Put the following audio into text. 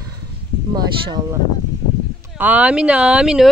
Maşallah. Amin amin.